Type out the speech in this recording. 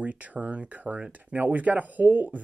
Return current. Now we've got a whole